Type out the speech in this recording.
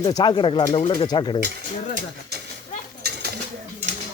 இந்த சாக்கு கிடக்கல, அந்த உள்ள இருக்க சாக்கு எடுங்க.